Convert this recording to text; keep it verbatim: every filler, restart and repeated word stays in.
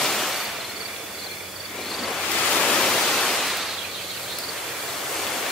(no speech)